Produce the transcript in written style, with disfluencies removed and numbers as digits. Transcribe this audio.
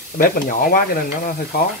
Bếp mình nhỏ quá cho nên nó hơi khó.